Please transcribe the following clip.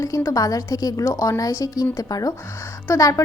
কিন্তু বাজার থেকে এগুলো অনায়াসে কিনতে পারো। তো তারপর।